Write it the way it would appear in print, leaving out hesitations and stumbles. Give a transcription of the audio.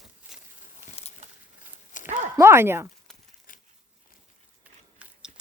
Маня!